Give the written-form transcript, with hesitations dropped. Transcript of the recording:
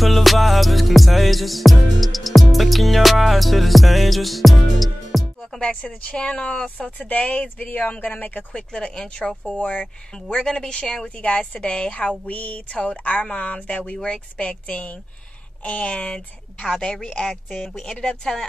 Full of vibe is contagious. Look in your eyes, it is dangerous. Welcome back to the channel. So today's video, I'm gonna make a quick little intro for. We're gonna be sharing with you guys today how we told our moms that we were expecting and how they reacted. We ended up telling